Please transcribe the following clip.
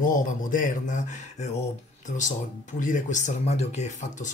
Nuova, moderna, o non lo so, pulire questo armadio che è fatto.